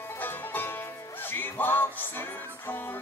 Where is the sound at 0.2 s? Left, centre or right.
Left.